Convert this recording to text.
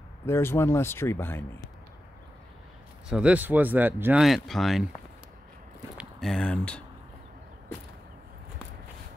There's one less tree behind me. So this was that giant pine, and